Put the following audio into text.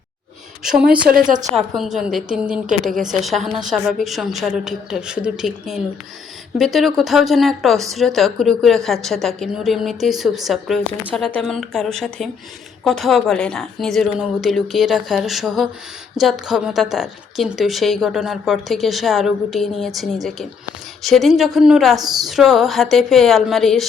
সময় চলে যাচ্ছে আপনজনদের। 3 দিন কেটে গেছে। শাহানা স্বাভাবিক, সংসারও ঠিকঠাক, শুধু ঠিক নেই নূর। ভেতরে কোথাও যেন একটা অস্থিরতা কুরে কুরে খাচ্ছে তাকে। নূর এমনিতেই চুপচাপ, প্রয়োজন ছাড়া তেমন কারোর সাথে কথাও বলে না। নিজের অনুভূতি লুকিয়ে রাখার সহজাত ক্ষমতা তার। কিন্তু সেই ঘটনার পর থেকে সে আরও গুটিয়ে নিয়েছে নিজেকে। সেদিন যখন নূর অস্ত্র হাতে পেয়ে আলমারির